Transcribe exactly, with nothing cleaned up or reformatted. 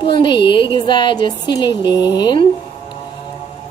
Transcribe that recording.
Burayı güzelce silelim.